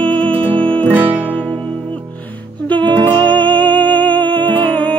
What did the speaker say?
Два.